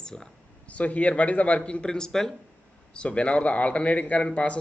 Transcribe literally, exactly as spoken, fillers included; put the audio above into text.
Law. So here what is the working principle? So whenever the alternating current passes